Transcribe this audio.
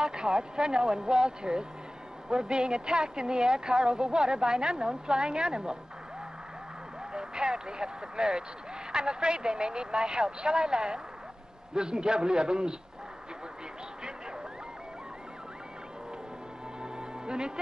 Lockhart, Furneaux, and Walters were being attacked in the air car over water by an unknown flying animal. They apparently have submerged. I'm afraid they may need my help. Shall I land? Listen carefully, Evans. It would be extremely... Lunar.